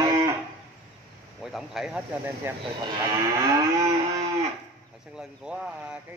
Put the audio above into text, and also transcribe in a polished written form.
Quay tổng thể hết cho anh em xem từ phần trần, phần sân lưng của cái.